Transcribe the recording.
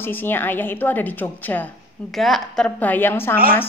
Posisinya ayah itu ada di Jogja. Nggak terbayang sama